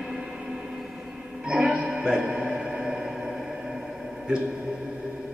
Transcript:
Back. His.